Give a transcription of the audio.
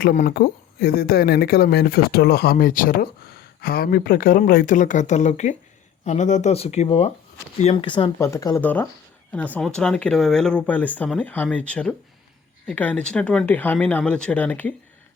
మనకు ఏదైతే ఆయన ఎన్నికల మేనిఫెస్టోలో హామీ ఇచ్చారో హామీ ప్రకారం రైతుల ఖాతాల్లోకి అన్నదాత సుఖీభవ, పిఎం కిసాన్ పథకాల ద్వారా ఆయన సంవత్సరానికి 20,000 రూపాయలు ఇస్తామని హామీ ఇచ్చారు. ఇక ఆయన ఇచ్చినటువంటి హామీని అమలు చేయడానికి